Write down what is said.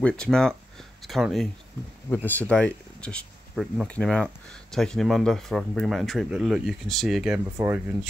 Whipped him out. He's currently with the sedate, just knocking him out, taking him under for I can bring him out and treat. But look, you can see again before I even